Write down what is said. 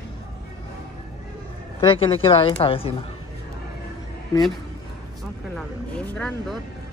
¿Cree que le queda a esa vecina? Mira. Aunque la veo bien grandota.